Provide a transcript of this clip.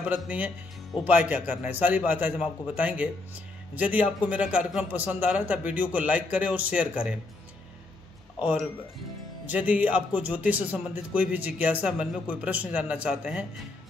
बरतनी है, उपाय क्या करना है, सारी बात आज हम आपको बताएंगे। यदि आपको मेरा कार्यक्रम पसंद आ रहा है तो वीडियो को लाइक करें और शेयर करें। और यदि आपको ज्योतिष से संबंधित कोई भी जिज्ञासा, मन में कोई प्रश्न जानना चाहते हैं।